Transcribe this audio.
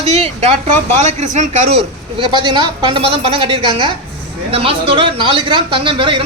Doctor of Balakrishnan, Karur. இவங்க பார்த்தீங்கன்னா 12 மாதம் பணம் கட்டியிருக்காங்க. இந்த மாதத்தோட 4 கிராம் தங்கம் பெற.